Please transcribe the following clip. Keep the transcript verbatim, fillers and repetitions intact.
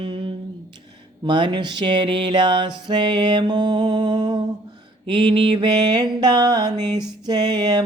മനുഷ്യരിലാശ്രയമോ ഇനി വേണ്ട നിശ്ചയം.